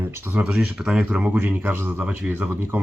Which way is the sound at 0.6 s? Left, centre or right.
Centre.